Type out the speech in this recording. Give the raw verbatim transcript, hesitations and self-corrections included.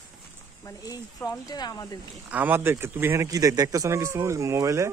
মানে এই ফ্রন্টের আমাদেরকে। আমাদেরকে। তুমি এখানে কি দেখ- দেখতেছো না কিছু মোবাইলে?